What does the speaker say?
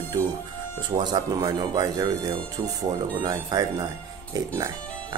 Do just WhatsApp me. My number is 0024995989.